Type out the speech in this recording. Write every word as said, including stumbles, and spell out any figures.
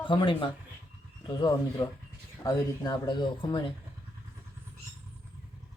ખમણીમાં. તો જો મિત્રો, આવી રીતના આપણે જો ખમણી.